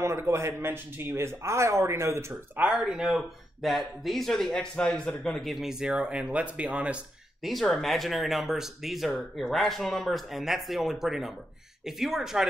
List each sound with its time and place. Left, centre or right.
0.0 s speech: right
2.5 s speech: right
2.8 s speech: centre
7.4 s speech: centre